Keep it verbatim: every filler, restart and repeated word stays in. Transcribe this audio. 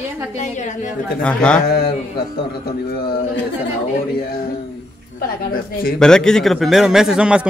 Ajá. Ratón, ratón, digo, zanahoria. Sí, ¿verdad que dicen que los primeros meses son más